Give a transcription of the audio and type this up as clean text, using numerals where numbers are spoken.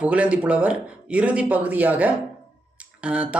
புகழேந்தி புலவர். இறுதி பகுதியாக.